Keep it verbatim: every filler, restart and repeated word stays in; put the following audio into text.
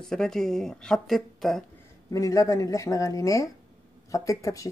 الزبادي حطيت من اللبن اللي إحنا غليناه، حطيت كبشة.